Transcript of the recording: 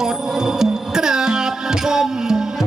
ดกราบก้ม